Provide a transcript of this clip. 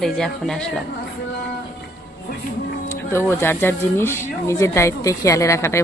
এই যে এখন আসলাম। তবুও যার যার জিনিস নিজের দায়িত্বে খেয়ালে রাখাটাই।